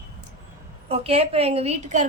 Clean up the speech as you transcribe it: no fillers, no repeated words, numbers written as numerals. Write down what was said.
Okay, இப்போ எங்கள் வீட்டுக்காரர்.